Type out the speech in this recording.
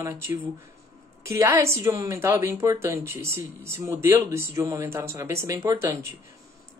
Nativo. Criar esse idioma mental é bem importante. Esse modelo desse idioma mental na sua cabeça é bem importante.